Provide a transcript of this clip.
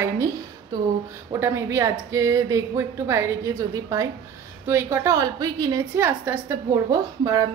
পাইনি, তো ওটা মেবি আজকে দেখবো একটু বাইরে গিয়ে যদি পাই। তো এই কটা অল্পই কিনেছি, আস্তে আস্তে ভরবো। বারান্দা।